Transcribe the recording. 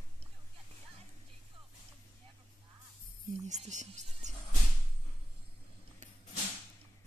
Мне 171.